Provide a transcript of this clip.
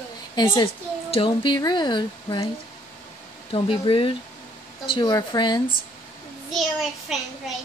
And it says, don't be rude, right? Don't be rude to our friends. They're our friends, right?